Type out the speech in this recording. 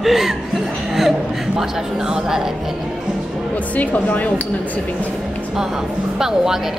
挖下去，然后再来配那个。我吃一口就好，因为我不能吃冰淇淋。哦好，不然我挖给你。